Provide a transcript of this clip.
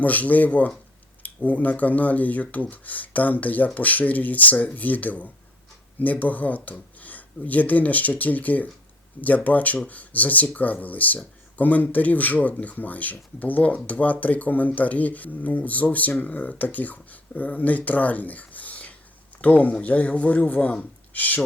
Можливо, на каналі YouTube, там, де я поширюю це відео. Небагато. Єдине, що тільки я бачу, зацікавилися. Коментарів жодних майже. Було 2-3 коментарі, ну, зовсім таких нейтральних. Тому я й говорю вам, що